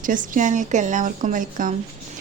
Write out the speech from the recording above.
Chess ചാനലിലേക്ക് എല്ലാവർക്കും welcome.